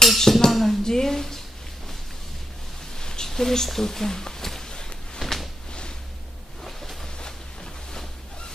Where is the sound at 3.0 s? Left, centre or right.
Left.